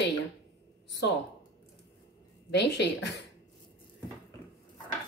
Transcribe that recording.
Cheia. Só. Bem cheia.